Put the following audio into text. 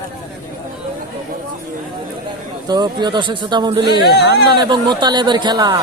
তো প্রিয় দর্শক শ্রোতা মন্ডলী, হান্নান এবং মোতালেবের খেলা।